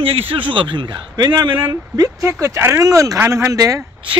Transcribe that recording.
여기 쓸 수가 없습니다. 왜냐하면은 밑에 거 자르는 건 가능한데.